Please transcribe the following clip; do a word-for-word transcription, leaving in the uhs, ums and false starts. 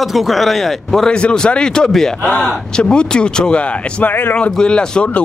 Dadku ku xiran yahay. War ra'iisul wasaare Itoobiya Jabuuti uu joogaa, Ismaaciil Cumar Geelle soo dhow.